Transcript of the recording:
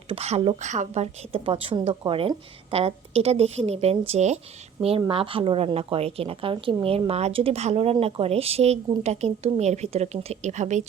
একটু ভালো খাবার খেতে পছন্দ করেন, তারা এটা দেখে নেবেন যে মেয়ের মা ভালো রান্না করে কিনা। কারণ কি, মেয়ের মা যদি ভালো রান্না করে সেই গুণটা কিন্তু মেয়ের ভিতরে কিন্তু এভাবেই।